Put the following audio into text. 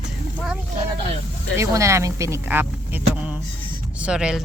Sana tayo. Ito yung una namin pinick up. Itong sorrel.